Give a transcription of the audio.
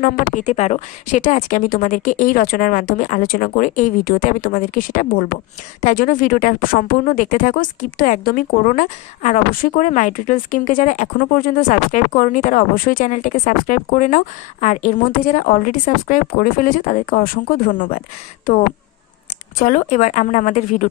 নম্বর পেতে পারো, সেটা আজকে আমি তোমাদেরকে এই রচনার মাধ্যমে আলোচনা করে এই ভিডিওতে আমি তোমাদেরকে সেটা বলবো। তাই জন্য ভিডিওটা সম্পূর্ণ দেখতে থাকো, স্কিপ তো একদমই করো না। আর অবশ্যই করে মাই টিউটোরিয়াল স্কিমকে যারা এখনও পর্যন্ত সাবস্ক্রাইব করোনি তারা অবশ্যই চ্যানেলটাকে সাবস্ক্রাইব করে নাও। আর এর মধ্যে যারা অলরেডি সাবস্ক্রাইব করে ফেলেছো তাদেরকে অসংখ্য ধন্যবাদ। তো চলো এবার আমরা আমাদের ভিডিও।